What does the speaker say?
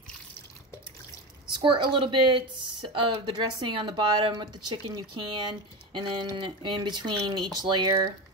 Squirt a little bit of the dressing on the bottom with the chicken you can, and then in between each layer.